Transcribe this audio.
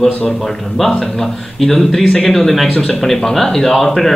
Reverse over fault நண்பா, சரிங்களா? இது வந்து 3 செகண்ட் வந்து மேக்ஸிமம் செட் பண்ணியிருப்பாங்க. இது ஆப்ரேட்டர்.